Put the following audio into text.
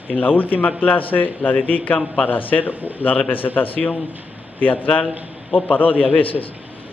En la última clase la dedican para hacer la representación teatral o parodia a veces.